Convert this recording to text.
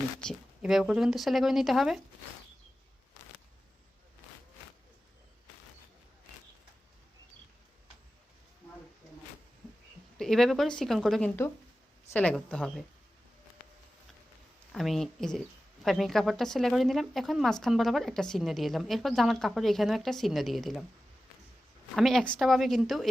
নিচ্ছি। এভাবে করে কিন্তু সেলাই করে নিতে হবে। তো এভাবে করে চিকন করে কিন্তু সেলাই করতে হবে। আমি এই যে পাইপিং কাপড়টা সেলাই করে নিলাম। এখন মাঝখান বরাবর একটা চিহ্ন দিয়ে দিলাম। এরপর জামার কাপড় এখানেও একটা চিহ্ন দিয়ে দিলাম। আমি এক্সট্রাভাবে কিন্তু।